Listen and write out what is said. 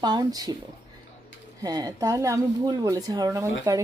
Pound ছিল। হ্যাঁ, তাহলে আমি ভুল বলেছি, হারুন আমাকে।